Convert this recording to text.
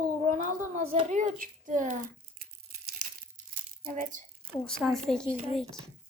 Ronaldo Nazario çıktı. Evet. 98'lik.